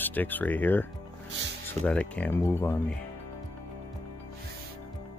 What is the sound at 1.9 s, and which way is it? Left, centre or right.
Speech, centre.